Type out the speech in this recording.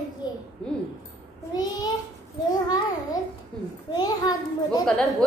वो कलर वो।